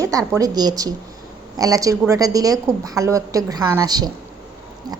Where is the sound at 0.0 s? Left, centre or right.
Centre.